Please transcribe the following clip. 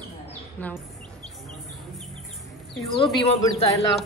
ನಾವು ಅಯ್ಯೋ ಭೀಮಾ ಬಿಡ್ತಾ ಇಲ್ಲ.